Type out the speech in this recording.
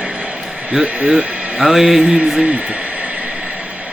Але я її не замітив.